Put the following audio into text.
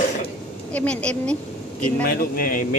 M&M นี่ กินไหมลูกเนี่ยไอ้เม